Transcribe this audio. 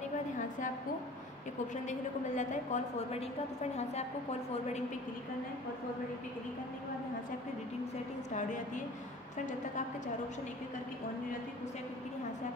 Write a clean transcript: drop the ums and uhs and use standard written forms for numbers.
के बाद यहाँ से आपको एक ऑप्शन देखने को मिल जाता है कॉल फॉरवर्डिंग का। तो फ्रेंड यहाँ से आपको कॉल फॉरवर्डिंग पे क्लिक करना है। कॉल फॉरवर्डिंग पे क्लिक करने के बाद यहाँ से आपकी routing setting start हो जाती है। फ्रेंड जब तक आपके चार ऑप्शन एक एक करके ऑन नहीं हो जाती, कुछ सेकंड के लिए यहाँ से।